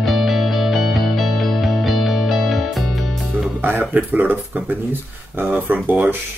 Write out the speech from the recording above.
So I applied for a lot of companies, from Bosch.